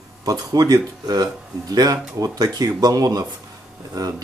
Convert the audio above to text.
Подходит для вот таких баллонов.